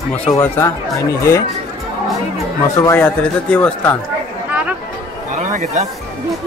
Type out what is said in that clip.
म्हसोबाचा आणि हे म्हसोबा यात्रेचं देवस्थान. नारळ घेतला.